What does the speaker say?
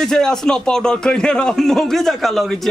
छै snow powder कइने रह मौगी जकाँ लगै छै।